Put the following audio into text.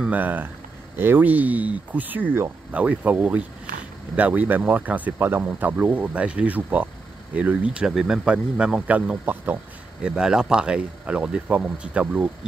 Eh oui, coup sûr. Bah oui, favori. Bah oui, ben moi, quand c'est pas dans mon tableau, ben je les joue pas. Et le 8, je l'avais même pas mis, même en cas de non partant. Et ben là, pareil. Alors des fois, mon petit tableau,